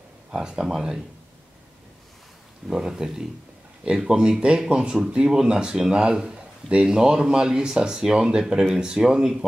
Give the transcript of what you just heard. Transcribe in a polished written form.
Ah, está mal ahí. Lo repetí. El Comité Consultivo Nacional de Normalización de Prevención y